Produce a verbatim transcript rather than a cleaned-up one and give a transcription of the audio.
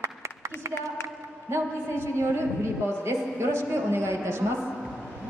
岸田直樹選手によるフリーポーズです。よろしくお願いいたします。